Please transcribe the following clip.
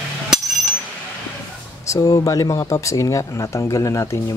So bali mga paps, ayun nga, natanggal na natin yung